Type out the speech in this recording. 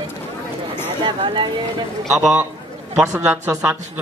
अब पर्सन जान्छ शान्ति।